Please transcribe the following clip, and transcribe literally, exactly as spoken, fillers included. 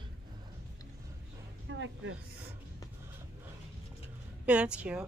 I like this. Yeah, that's cute.